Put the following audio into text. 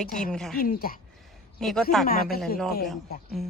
กินค่ะ กินจ้ะ นี่ก็ตักมาเป็นหลายรอบแล้ว จ้ะ